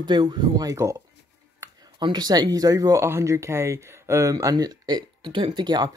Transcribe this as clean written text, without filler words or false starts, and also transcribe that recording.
Reveal who I got. I'm just saying he's over 100k, and don't forget I